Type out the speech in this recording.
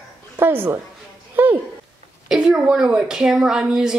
Paisley. Hey. If you're wondering what camera I'm using,